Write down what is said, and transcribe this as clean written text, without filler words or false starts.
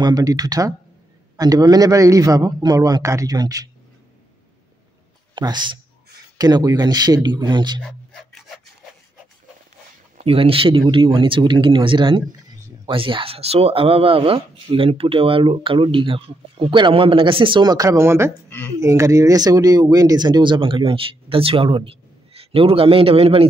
Mwamba ndithu tha, and pamene pali lever apo umalowa mkati chonchi basi. Kenako you can shade chonchi, you can shade kuti uonetse kuti ngini wazitani, waziyasa. So apapapa you can put ka rod kukwera mwamba, nakasinsa umakhala pamwamba. Ngati lese kuti ukuyendetsa ndi uzapanga chonchi, that's your rod. Ndikuti ukamayenda pamene pali.